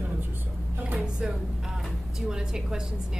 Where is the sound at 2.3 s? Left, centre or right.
Centre.